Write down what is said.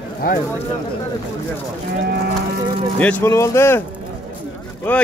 Nechi pul bo'ldi?